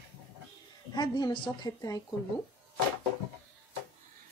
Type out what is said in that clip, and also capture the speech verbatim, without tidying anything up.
هدهن السطح بتاعي كله.